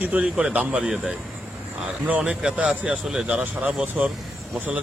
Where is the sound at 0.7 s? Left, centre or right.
Right.